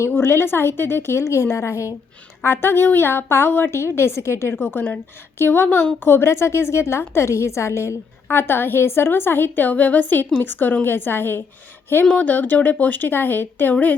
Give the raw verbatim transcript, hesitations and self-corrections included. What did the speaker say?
उरलेलं साहित्य देखील घेणार आहे. आता घेऊया पाव वाटी डेसिकेटेड कोकोनट किंवा मग खोबऱ्याचा किस घेतला तरीही चालेल. आता हे सर्व साहित्य व्यवस्थित मिक्स करून घ्यायचं आहे. हे मोदक जेवढे पौष्टिक आहेत तेवढेच.